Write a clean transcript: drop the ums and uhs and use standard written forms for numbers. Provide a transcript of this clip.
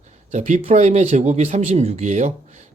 자, B'의 제곱이 36이에요.